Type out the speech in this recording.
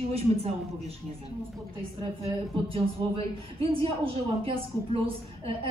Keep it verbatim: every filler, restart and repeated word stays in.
Całą powierzchnię zębów pod tej strefy poddziąsłowej, więc ja użyłam piasku plus.